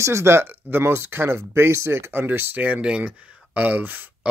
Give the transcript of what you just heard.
This is the most kind of basic understanding of